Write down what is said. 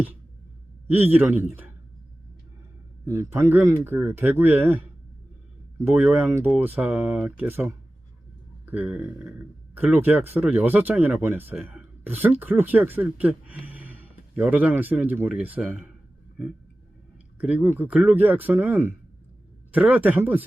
이기론입니다. 방금 그 대구의 모 요양보호사께서 그 근로계약서를 6장이나 보냈어요. 무슨 근로계약서를 이렇게 여러 장을 쓰는지 모르겠어요. 그리고 그 근로계약서는 들어갈 때 한 번.